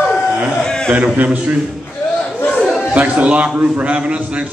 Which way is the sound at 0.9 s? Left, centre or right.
Right.